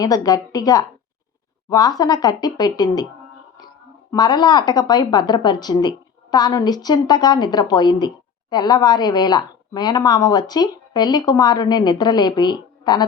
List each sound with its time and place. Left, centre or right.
0.0 s a woman's voice: centre
4.1 s a woman's voice: centre